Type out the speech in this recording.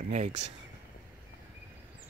Eggs.